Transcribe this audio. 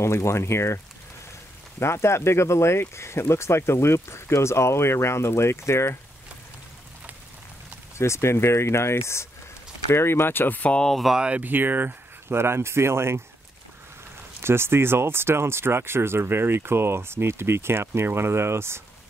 Only one here. Not that big of a lake. It looks like the loop goes all the way around the lake there. It's just been very nice. Very much a fall vibe here that I'm feeling. Just these old stone structures are very cool. It's neat to be camped near one of those.